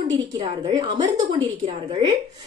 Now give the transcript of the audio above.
கொண்டிருக்கிறார்கள், அமர்ந்து கொண்டிருக்கிறார்கள்.